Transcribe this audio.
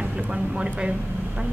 Click on modify.